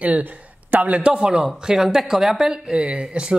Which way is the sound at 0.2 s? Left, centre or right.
Right.